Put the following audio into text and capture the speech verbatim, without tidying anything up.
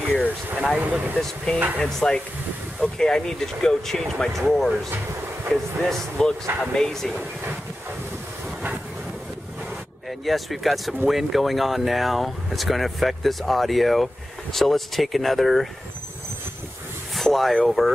Years, and I look at this paint and it's like, okay, I need to go change my drawers because this looks amazing. And yes, we've got some wind going on now. It's going to affect this audio. So let's take another flyover.